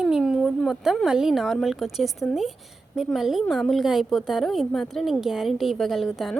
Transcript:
మీ mood మొత్తం మళ్ళీ నార్మల్కి వచ్చేస్తుంది. మీరు మళ్ళీ మామూలుగా అయిపోతారు. ఇది మాత్రం నేను గ్యారంటీ ఇవ్వగలుగుతాను.